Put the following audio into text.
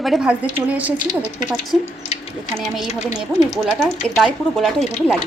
এবারে ভাজতে চলে এসেছি। তো দেখতে পাচ্ছেন এখানে আমি এইভাবে নেব, নিয়ে গোলাটা এর গায়ে পুরো গোলাটা এইভাবে লাগিয়ে।